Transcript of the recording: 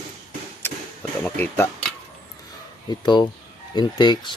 Ito makita. Ito, intake.